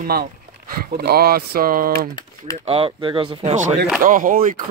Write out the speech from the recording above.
Out. Awesome. Oh, there goes the flashlight. Oh, holy crap.